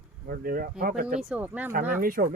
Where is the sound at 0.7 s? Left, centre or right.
Centre.